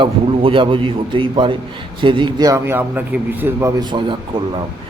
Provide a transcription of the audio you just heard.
ভুল বোঝাবুঝি হতেই পারে, সেদিক দিয়ে আমি আপনাকে বিশেষভাবে সজাগ করলাম।